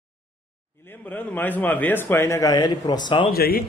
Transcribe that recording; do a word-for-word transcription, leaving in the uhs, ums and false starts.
E lembrando mais uma vez com a N H L Pro Sound aí,